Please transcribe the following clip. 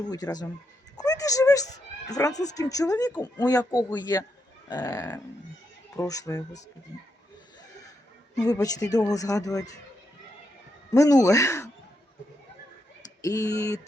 Живуть разом. Коли ти живеш з французьким чоловіком, у якого є прошлое, господи. Ну, вибачте, довго згадувати. Минуле. І